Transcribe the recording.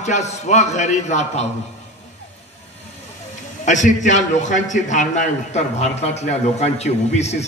आमच्या स्वघरी जात आहोत, अशी त्या लोकांची धारणा आहे, उत्तर भारतातल्या लोकांची, ओबीसी.